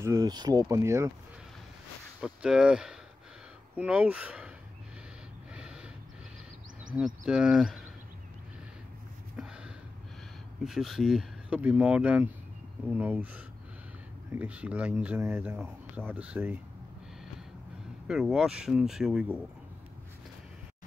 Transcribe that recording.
The slope on the hill, but who knows? But we shall see. Could be modern, who knows? I can see lines in it now, it's hard to see. Give it a wash and see how we go.